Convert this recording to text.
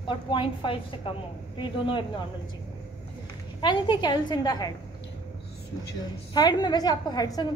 और 0.5 से कम हो तो ये दोनों एबनॉर्मल चीज़ें। Anything else in the head? Head में वैसे आपको हेड से।